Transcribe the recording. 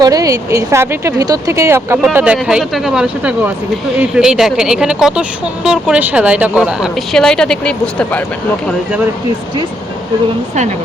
করে এই ফ্যাব্রিকটা ভিতর থেকে কাপড়টা দেখাই। 1000 টাকা 1200 টাকাও আছে, কিন্তু এই দেখেন এখানে কত সুন্দর করে সেলাইটা করা, আপনি সেলাইটা দেখলেই বুঝতে পারবেন। লক করা, আবার একটু স্টিচ, এগুলো কিন্তু চায়না।